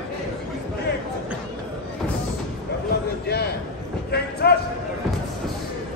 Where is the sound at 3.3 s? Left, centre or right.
Left.